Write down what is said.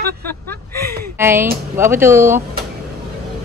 Hai, buat apa tu?